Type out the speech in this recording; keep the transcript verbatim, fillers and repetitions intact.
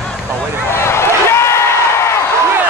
Oh, wait a second. Yeah!